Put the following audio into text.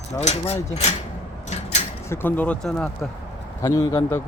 나오지 마 이제. 실컷 놀았잖아 아까. 단용이 간다고.